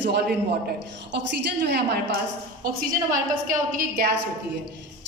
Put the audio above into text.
Dissolve in water. Oxygen जो है हमारे पास, ऑक्सीजन हमारे पास क्या होती है, गैस होती है।